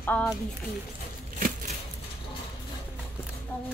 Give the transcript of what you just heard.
All these things.